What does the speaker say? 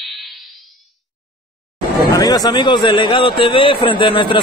Amigas, amigos de Legado TV, frente a nuestra